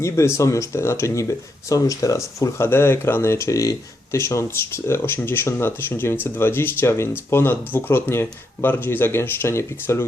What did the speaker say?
Niby są już, znaczy niby, są już teraz Full HD ekrany, czyli 1080 na 1920, więc ponad dwukrotnie bardziej zagęszczenie pikselu.